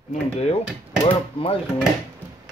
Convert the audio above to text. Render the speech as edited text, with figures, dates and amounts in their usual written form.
Não deu. Agora mais um.